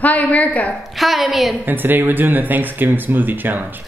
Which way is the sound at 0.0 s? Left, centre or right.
Left.